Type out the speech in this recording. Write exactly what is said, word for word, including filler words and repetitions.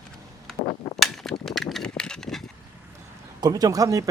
คุณผู้ชมครับนี่